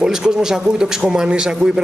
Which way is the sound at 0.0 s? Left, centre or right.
Centre.